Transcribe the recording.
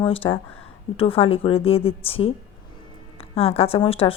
মরিচটা একটু ফালি করে দিয়ে দিচ্ছি। কাঁচামরিচটা।